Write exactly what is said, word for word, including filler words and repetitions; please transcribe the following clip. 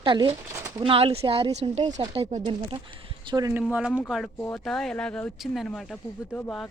ఒక నాలుగు శారీస్ ఉంటే సెట్ అయిపోద్ది అనమాట. చూడండి, మొలము కాడ పోత ఎలాగ వచ్చిందనమాట పువ్వుతో బాగా.